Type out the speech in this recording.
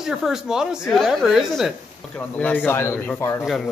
This is your first motosuit ever, isn't it? Look on the left side, it'll be far enough.